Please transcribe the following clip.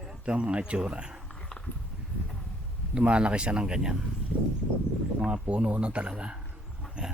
Ito ang mga itsura. Lumalaki siya ng ganyan. Mga puno na talaga. Ayan.